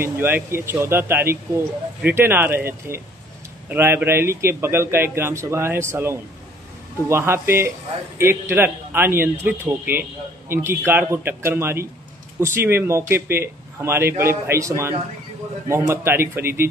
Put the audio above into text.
Enjoy किए। 14 तारीख को रिटर्न आ रहे थे, रायबरेली के बगल का एक ग्राम सभा है सलोन, तो वहाँ पे एक ट्रक अनियंत्रित होके इनकी कार को टक्कर मारी। उसी में मौके पे हमारे बड़े भाई समान मोहम्मद तारिक फरीदी।